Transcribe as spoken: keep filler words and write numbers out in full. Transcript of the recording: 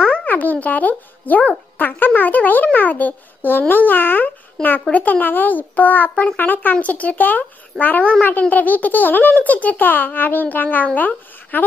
அப்படின்றாரு. யோ தங்கமாவது வைரமாவது என்னையா நான் கொடுத்த நகை இப்போ அப்போன்னு கணக்கு காமிச்சிட்டு இருக்க, வரவும் மாட்டேன்ற வீட்டுக்கு என்ன நினைச்சிட்டு இருக்க அப்படின்றாங்க அவங்க. அட.